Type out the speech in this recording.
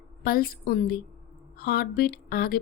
Pulse ఉంది. Heart beat ఆగి.